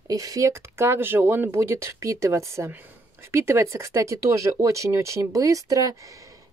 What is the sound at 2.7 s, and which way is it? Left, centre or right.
Speech, right.